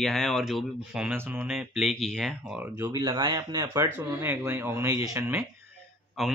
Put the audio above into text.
है और जो भी परफॉर्मेंस उन्होंने प्ले की है और जो भी लगाए अपने एफर्ट्स उन्होंने ऑर्गेनाइजेशन में।